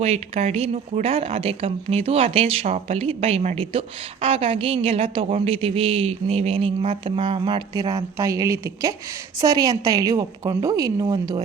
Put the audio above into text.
White ಗಾಡಿನೂ ಕೂಡ ಅದೇ ಕಂಪ್ನಿದು, ಅದೇ ಶಾಪಲ್ಲಿ ಬೈ ಮಾಡಿದ್ದು. ಹಾಗಾಗಿ ಹಿಂಗೆಲ್ಲ ತೊಗೊಂಡಿದ್ದೀವಿ, ನೀವೇನು ಹಿಂಗೆ ಮಾತು ಮಾಡ್ತೀರಾ ಅಂತ ಹೇಳಿದ್ದಕ್ಕೆ ಸರಿ ಅಂತ ಹೇಳಿ ಒಪ್ಕೊಂಡು ಇನ್ನೂ 1.5.